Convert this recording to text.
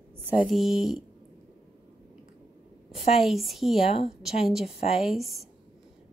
So the phase here, change of phase,